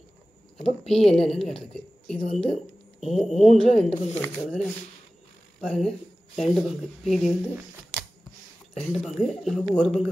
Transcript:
அப்போ பி என்னென்னு கேட்டிருக்கு. இது வந்து 3ல் 2 பங்கு வருது, அப்படிதானே? பாருங்கள், 2 பங்கு பிடி வந்து 2 பங்கு, நமக்கு ஒரு பங்கு.